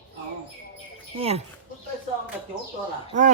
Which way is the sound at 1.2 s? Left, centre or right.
Centre.